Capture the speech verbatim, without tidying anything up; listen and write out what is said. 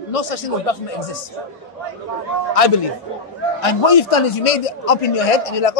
No such thing as Baphomet exists, I believe. And what you've done is you made it up in your head and you're like,